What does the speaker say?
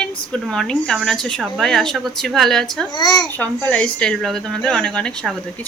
Friends, good morning. কেমন আছো সবাই? আশা করছি ভালো আছো। শম্পা লাইফস্টাইল ব্লগে তোমাদের অনেক অনেক স্বাগত।